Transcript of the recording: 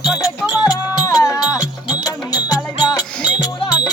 கோட்டை குமாரா, முத்தமிழ் தலைவா நீ.